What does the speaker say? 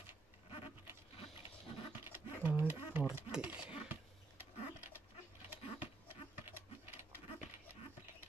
540.